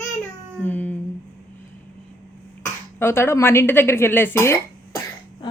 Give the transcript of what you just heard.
అవుతాడు మన ఇంటి దగ్గరికి వెళ్ళేసి.